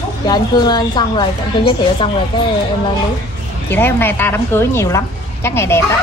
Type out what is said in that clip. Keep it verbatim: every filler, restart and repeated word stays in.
Giờ anh Khương lên xong rồi, anh Khương giới thiệu xong rồi cái em lên luôn. Chị thấy hôm nay ta đám cưới nhiều lắm, chắc ngày đẹp đó.